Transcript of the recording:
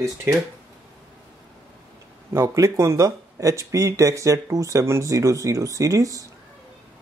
List here. Now click on the HP DeskJet 2700 series.